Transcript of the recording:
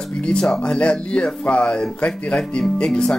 Spille guitar, og han lærer lige fra en rigtig, rigtig enkel sang.